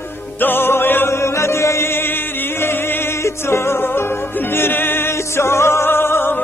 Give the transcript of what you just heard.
دایم ندیری تو.